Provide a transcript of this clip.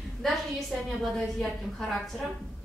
Даже если они обладают ярким характером.